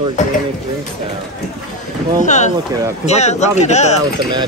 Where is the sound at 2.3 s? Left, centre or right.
Left.